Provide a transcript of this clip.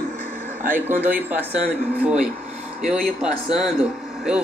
Aí quando eu ia passando, foi. Eu ia passando, eu.